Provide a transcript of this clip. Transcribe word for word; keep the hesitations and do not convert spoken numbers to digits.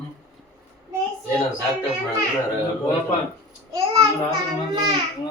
ಏ, ನಾನು ಸಾಕ್ತಪ್ಪ.